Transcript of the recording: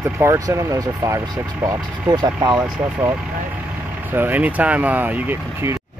The parts in them, those are $5 or $6. Of course, I pile that stuff up. So anytime you get computer.